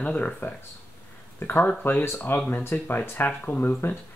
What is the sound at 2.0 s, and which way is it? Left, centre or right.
Speech, left.